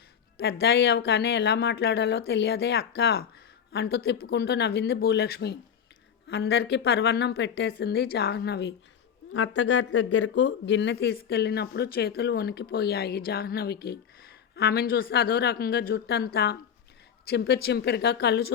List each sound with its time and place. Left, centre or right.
0.3 s speech: left
9.3 s speech: left